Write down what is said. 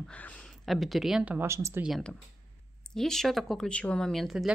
абитуриентам, вашим студентам. Еще такой ключевой момент. Для